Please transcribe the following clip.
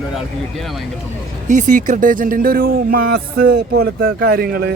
ഒരാൾക്ക് കിട്ടിയാൽ ഭയങ്കര സന്തോഷം. ഈ സീക്രട്ട് ഏജന്റിന്റെ ഒരു മാസ് പോലത്തെ കാര്യങ്ങൾ.